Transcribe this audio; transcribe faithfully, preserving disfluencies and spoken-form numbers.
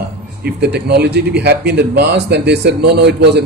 If the technology had been advanced, then they said, no, no, it was.